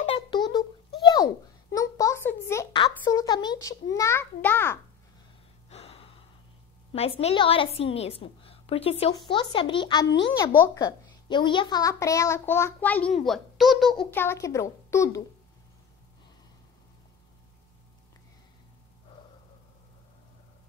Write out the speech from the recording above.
Tudo e eu não posso dizer absolutamente nada. Mas melhor assim mesmo, porque se eu fosse abrir a minha boca, eu ia falar pra ela colar com a língua tudo o que ela quebrou, tudo.